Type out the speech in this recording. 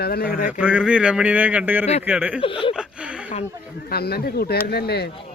പ്രകൃതി രമണീനെ കണ്ടു കയറി നിൽക്കുകയാണ്. കണ്ണന്റെ കൂട്ടുകാരനല്ലേ?